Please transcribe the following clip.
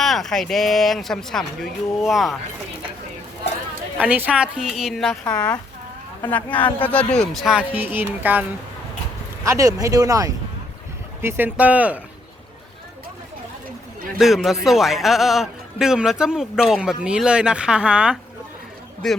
ไข่แดงฉ่ำๆยั่วๆอันนี้ชาทีอินนะคะ พนักงานก็จะดื่มชาทีอินกัน อ่ะดื่มให้ดูหน่อยพรีเซนเตอร์ ดื่มแล้วสวย เออเออเออดื่มแล้วจมูกโด่งแบบนี้เลยนะคะฮะ ดื่ม